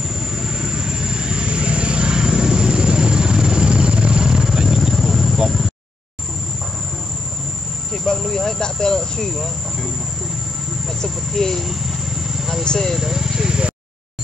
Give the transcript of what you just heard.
គេបើកលុយហើយដាក់តែឈឺមកសុខភាព ABC ទៅឈឺ។